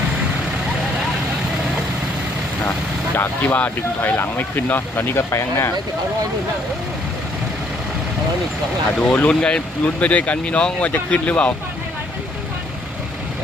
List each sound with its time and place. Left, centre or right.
3.2 s speech: left
5.3 s speech: left
9.0 s speech: left